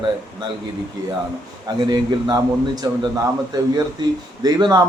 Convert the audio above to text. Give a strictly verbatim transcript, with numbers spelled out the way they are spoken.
നൽകിയിരിക്കുകയാണ്. അങ്ങനെയെങ്കിൽ നാം ഒന്നിച്ചവന്റെ നാമത്തെ ഉയർത്തി ദൈവനാമ.